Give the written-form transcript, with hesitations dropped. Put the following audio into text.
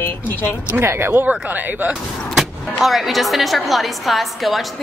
Keychain. Okay, we'll work on it, Ava. All right, we just finished our Pilates class. Go watch the